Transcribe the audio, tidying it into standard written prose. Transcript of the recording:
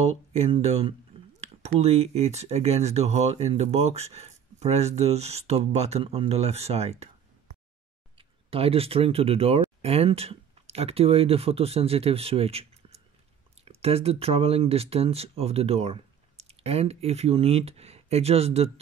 Hole in the pulley, it's against the hole in the box. Press the stop button on the left side. Tie the string to the door and activate the photosensitive switch. Test the traveling distance of the door, and if you need, adjust the